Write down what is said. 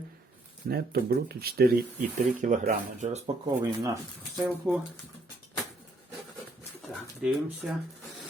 Нетто бруто 4,3 кг. Отже, розпаковуємо нашу посилку. Так, дивимося.